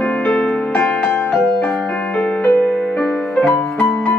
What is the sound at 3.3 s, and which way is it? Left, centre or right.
Music, centre.